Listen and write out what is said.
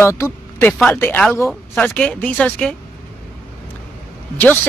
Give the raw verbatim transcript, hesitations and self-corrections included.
Cuando tú te falte algo, ¿sabes qué? Di, ¿sabes qué? Yo sé.